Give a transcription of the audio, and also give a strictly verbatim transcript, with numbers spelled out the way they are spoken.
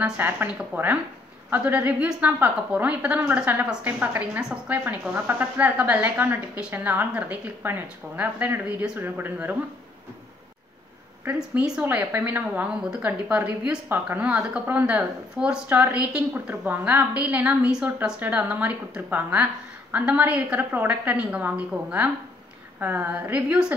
நான் ஷேர் பண்ணிக்க போகிறேன். அதோட ரிவ்யூஸ் தான் பார்க்க போகிறோம். இப்போ தான் நம்மளோட சேனலை ஃபஸ்ட் டைம் பார்க்குறீங்கன்னா சப்ஸ்கிரைப் பண்ணிக்கோங்க. பக்கத்தில் இருக்க பெல் ஐக்கான் நோட்டிஃபிகேஷனில் ஆன்கிறதே கிளிக் பண்ணி வச்சுக்கோங்க. அப்போ தான் என்னோட வீடியோஸ் உடனுக்குடன் வரும். ஃப்ரெண்ட்ஸ், மீஷோவில் எப்போயுமே நம்ம வாங்கும்போது கண்டிப்பாக ரிவ்யூஸ் பார்க்கணும். அதுக்கப்புறம் இந்த four star rating கொடுத்துருப்பாங்க. அப்படி இல்லைன்னா மீஷோ ட்ரஸ்டட் அந்த மாதிரி கொடுத்துருப்பாங்க. அந்த மாதிரி இருக்கிற ப்ராடக்டை நீங்கள் வாங்கிக்கோங்க. ரிவ்யூஸ்.